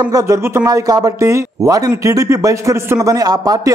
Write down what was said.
గా జరుగుతున్నాయి కాబట్టి వాటిని టీడీపీ బహిష్కరిస్తున్నదని ఆ పార్టీ